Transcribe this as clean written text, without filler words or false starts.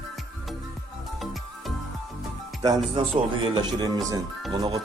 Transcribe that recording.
Dəhlizdən solda yerləşir evimizin qonaq.